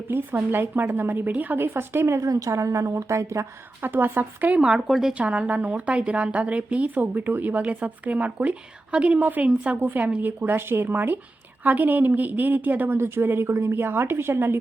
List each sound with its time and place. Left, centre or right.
0.1 s a woman's voice: right
1.6 s a woman's voice: right
3.8 s a woman's voice: right
4.9 s speech: centre
5.1 s a woman's voice: right
9.8 s a woman's voice: right
13.0 s speech: right
13.7 s speech: right